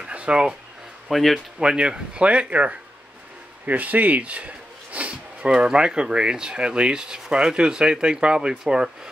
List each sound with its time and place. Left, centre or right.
0.0 s a sound: right
1.0 s speech: centre
1.6 s speech: centre